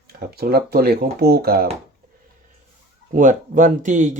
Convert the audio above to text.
ครับสำหรับตัวเลขของปู่กับ งวดวันที่